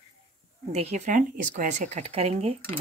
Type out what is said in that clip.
देखिए फ्रेंड, इसको ऐसे कट करेंगे।